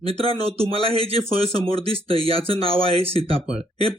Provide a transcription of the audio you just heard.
मित्रांनो, तुम्हाला हे जे फळ समोर दिसतंय याचं नाव आहे सीताफळ. हे.